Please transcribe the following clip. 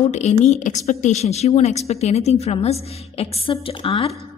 Any expectation. She won't expect anything from us except our